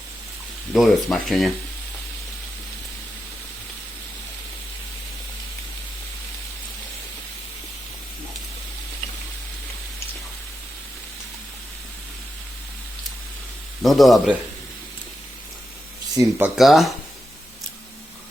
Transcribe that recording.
Дуже смачні. Ну добре. Всім пока.